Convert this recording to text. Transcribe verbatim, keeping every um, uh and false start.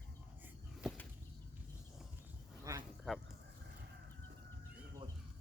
ครับ